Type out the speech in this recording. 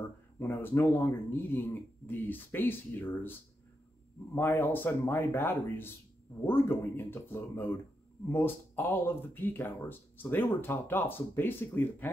When I was no longer needing the space heaters, all of a sudden my batteries were going into float mode most all of the peak hours. So they were topped off. So basically the